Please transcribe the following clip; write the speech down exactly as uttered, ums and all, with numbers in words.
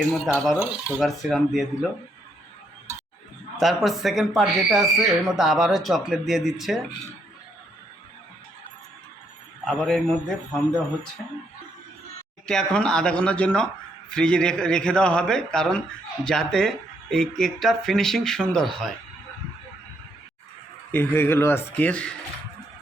এর মধ্যে আবারও সুগার সিরাপ দিয়ে দিল। তারপর সেকেন্ড পার্ট যেটা আছে, এর মধ্যে আবারও চকলেট দিয়ে দিচ্ছে। আবার এর মধ্যে ফর্ম দেওয়া হচ্ছে। কেকটা এখন আধা ঘন্টার জন্য ফ্রিজে রেখে রেখে দেওয়া হবে, কারণ যাতে এই কেকটার ফিনিশিং সুন্দর হয়। এই হয়ে গেল আজকের।